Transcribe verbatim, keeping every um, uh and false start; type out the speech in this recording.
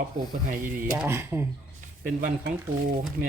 ปู่เพิ่นให้อีหลี จ้ะ เป็นวันของปู่แม่